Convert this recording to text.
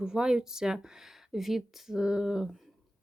Відбиваються від.